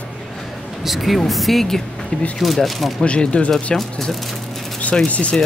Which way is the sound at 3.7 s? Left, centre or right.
Centre.